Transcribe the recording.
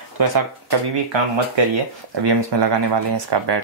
तो ऐसा कभी भी काम मत करिए। अभी हम इसमें लगाने वाले हैं इसका बैट।